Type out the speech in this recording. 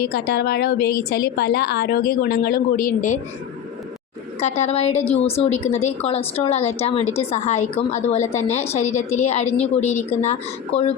കറ്റാർവാഴ ഉപയോഗിച്ചാൽ പല ആരോഗ്യ ഗുണങ്ങളും കൂടിയുണ്ട്. കറ്റാർവാഴയുടെ ജ്യൂസ് കുടിക്കുന്നത് കൊളസ്ട്രോൾ അകറ്റാൻ വേണ്ടിയിട്ട് സഹായിക്കും. അതുപോലെ തന്നെ ശരീരത്തിൽ അടിഞ്ഞുകൂടിയിരിക്കുന്ന കൊഴുപ്പ്.